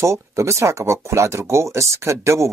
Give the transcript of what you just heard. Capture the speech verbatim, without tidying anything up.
በምስራቅ በኩል አድርጎ እስከ ደቡብ።